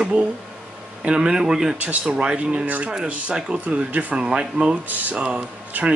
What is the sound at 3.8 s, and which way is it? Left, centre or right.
Speech, right.